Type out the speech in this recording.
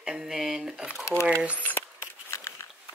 And then, of course,